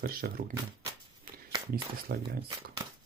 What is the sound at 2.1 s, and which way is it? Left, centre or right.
Speech, right.